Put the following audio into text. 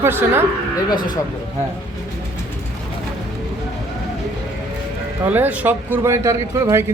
পাশে না? এই পাশে সব গরু, হ্যাঁ। তাহলে সব কুরবানি টার্গেট করে ভাই।